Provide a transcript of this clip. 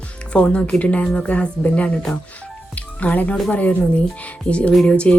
Phone നോക്കിയിട്ടുണ്ടായിരുന്നതൊക്കെ ഹസ്ബൻഡാണ് കേട്ടോ. ആളെന്നോട് പറയുമായിരുന്നു, നീ ഈ വീഡിയോ.